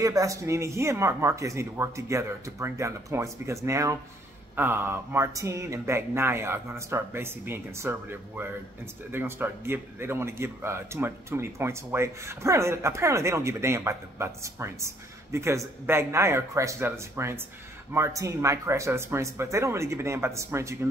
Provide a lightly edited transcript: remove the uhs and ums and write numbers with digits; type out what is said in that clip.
Bastianini, he and Marc Marquez need to work together to bring down the points, because now Martin and Bagnaia are going to start basically being conservative, where they're going to start they don't want to give too many points away. Apparently they don't give a damn about the sprints, because Bagnaia crashes out of the sprints. Martin might crash out of sprints, but they don't really give a damn about the sprints. You can